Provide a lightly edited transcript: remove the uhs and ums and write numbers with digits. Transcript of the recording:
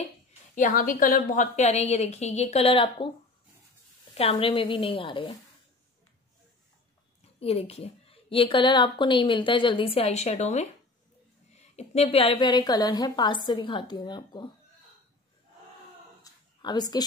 यहाँ भी कलर बहुत प्यारे हैं। ये देखिए, ये कलर आपको कैमरे में भी नहीं आ रहे हैं। ये देखिए, ये कलर आपको नहीं मिलता है जल्दी से आई शेडो में। इतने प्यारे प्यारे कलर हैं, पास से दिखाती हूँ मैं आपको। अब इसके